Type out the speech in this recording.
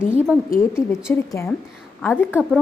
தீபம் ஏற்றி வச்சுருக்கேன். அதுக்கப்புறம்.